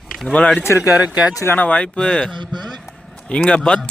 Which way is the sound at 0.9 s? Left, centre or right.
Right.